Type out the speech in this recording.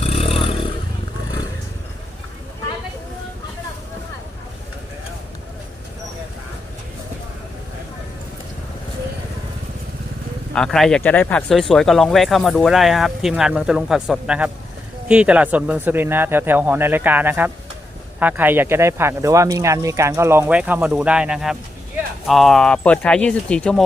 ใครอยากจะได้ผักสวยๆ ก็ลองแวะเข้ามาดูได้นะครับ ทีมงานเมืองตะลุงผักสดนะครับ ที่ตลาดสดเมืองสุรินทร์นะแถวแถวหอนาฬิกานะครับ ถ้าใครอยากจะได้ผักหรือว่ามีงานมีการก็ลองแวะเข้ามาดูได้นะครับ เปิดขาย 24 ชั่วโมง